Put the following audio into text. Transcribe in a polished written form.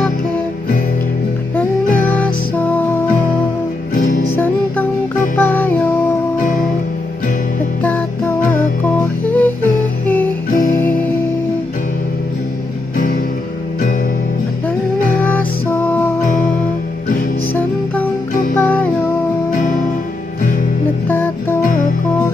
Akin. Banal na aso, santong kabayo, natatawa ko, hihihihi. Banal na aso, santong kabayo, natatawa ko.